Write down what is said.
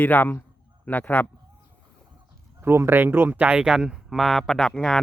รัมย์นะครับ ร่วมแรงร่วมใจกันมาประดับงาน